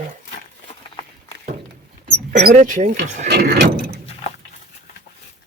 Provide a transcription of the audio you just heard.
Гаряченько все.